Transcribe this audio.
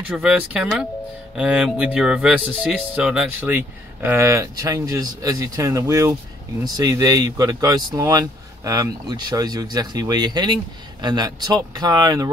Reverse camera with your reverse assist, so it actually changes as you turn the wheel. You can see there you've got a ghost line which shows you exactly where you're heading, and that top car in the